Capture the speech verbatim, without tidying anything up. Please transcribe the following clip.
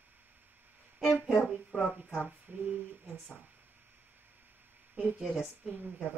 And pelvic floor become free and soft. You just inhale.